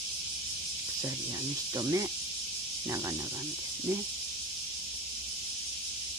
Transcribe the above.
鎖編み1目長々編みですね。